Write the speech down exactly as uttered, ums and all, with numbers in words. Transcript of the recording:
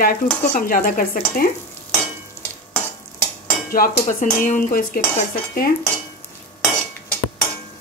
Dry fruits को कम ज़्यादा कर सकते हैं, जो आपको पसंद नहीं है उनको स्किप कर सकते हैं।